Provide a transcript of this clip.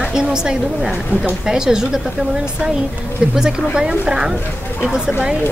E não sair do lugar. Então pede ajuda para pelo menos sair. Depois aquilo vai entrar e você vai.